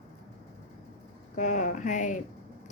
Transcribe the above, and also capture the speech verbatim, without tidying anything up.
ก็ให้